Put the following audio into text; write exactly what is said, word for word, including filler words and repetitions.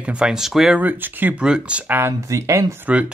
You can find square roots, cube roots, and the nth root.